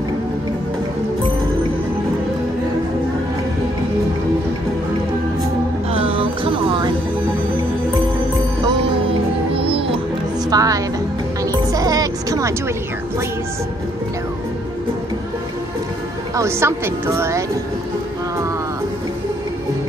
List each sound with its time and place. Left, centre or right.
5.9 s music: right
9.6 s music: right
16.3 s a woman's voice: centre